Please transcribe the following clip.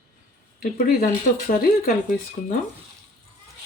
ఇప్పుడు ఇదంతా ఒకసారి కలిపేసుకుందాం.